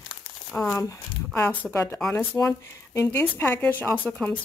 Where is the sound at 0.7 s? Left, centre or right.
Left; by 4.4 s centre.